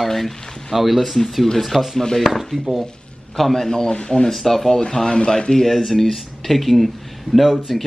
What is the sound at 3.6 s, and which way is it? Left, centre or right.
A man's voice, centre.